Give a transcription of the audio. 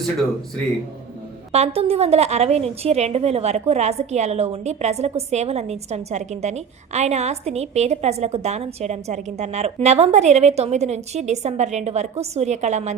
శ్రీ 1960 నుంచి 2000 వరకు రాజకీయాలలో ఉండి ప్రజలకు సేవలు అందించడం జరిగిందని, ఆయన ఆస్తిని పేద ప్రజలకు దానం చేయడం జరిగిందన్నారు. నవంబర్ 29 నుంచి డిసెంబర్ 2 వరకు సూర్యకళ.